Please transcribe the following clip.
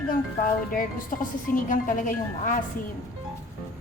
Sinigang powder. Gusto ko sa sinigang talaga yung maasim.